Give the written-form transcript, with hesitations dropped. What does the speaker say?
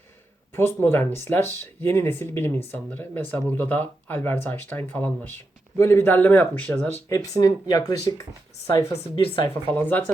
Postmodernistler, yeni nesil bilim insanları. Mesela burada da Albert Einstein falan var. Böyle bir derleme yapmış yazar. Hepsinin yaklaşık sayfası bir sayfa falan. Zaten.